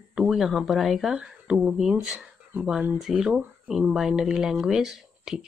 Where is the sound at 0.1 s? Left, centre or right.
Centre.